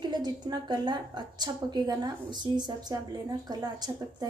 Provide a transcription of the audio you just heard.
के लिए जितना कला अच्छा पकेगा ना उसी हिसाब से आप लेना। कला अच्छा पकता है।